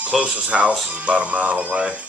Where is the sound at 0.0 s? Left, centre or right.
Right.